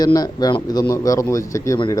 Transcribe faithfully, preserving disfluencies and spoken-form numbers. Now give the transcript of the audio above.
തന്നെ വേണം ഇതൊന്ന് വേറൊന്ന് വെച്ച് ചെക്ക് ചെയ്യാൻ വേണ്ടിയിട്ട്.